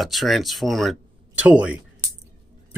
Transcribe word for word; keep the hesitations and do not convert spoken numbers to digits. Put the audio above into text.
A Transformer toy.